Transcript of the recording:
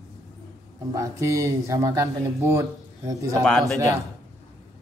Tambahaghi, samakan penyebut. Berarti 100 ya.